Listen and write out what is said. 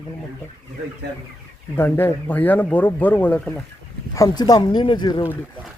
मोठा दांड्या आहे. भैयानं बरोबर ओळखला, आमची धामणीनं जिरवली.